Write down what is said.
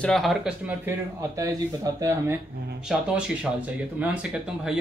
दूसरा, हर कस्टमर फिर आता है जी, बताता है हमें शातोश की शाल चाहिए, तो मैं उनसे कहता हूँ भाई।